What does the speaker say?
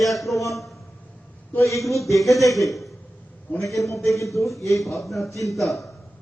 আক্রমণ, তো এগুলো দেখে দেখে অনেকের মধ্যে কিন্তু এই ভাবনা চিন্তা।